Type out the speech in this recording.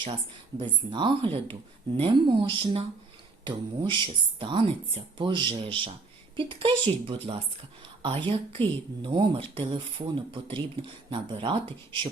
Час без нагляду не можна, тому що станеться пожежа. Підкажіть, будь ласка, а який номер телефону потрібно набирати, щоб